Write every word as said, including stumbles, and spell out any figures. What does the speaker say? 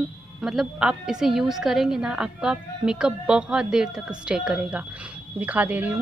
मतलब आप इसे यूज़ करेंगे ना, आपका मेकअप बहुत देर तक स्टे करेगा। दिखा दे रही हूँ।